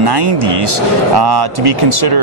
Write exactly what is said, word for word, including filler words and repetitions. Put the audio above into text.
nineties uh, to be considered.